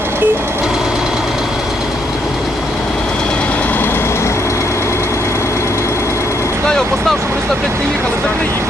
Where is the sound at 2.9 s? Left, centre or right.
Centre; by 6.5 s left.